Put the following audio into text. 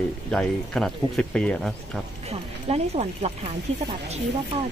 ใหญ่ขนาดคุก10 ปีนะครับ ค่ะ แล้วในส่วนหลักฐานที่จะแบบชี้ว่าป้า